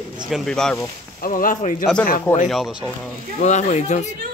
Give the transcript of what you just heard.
It's gonna be viral. I'm gonna laugh when he jumps. I've been recording y'all this whole time. I'm gonna laugh when he jumps.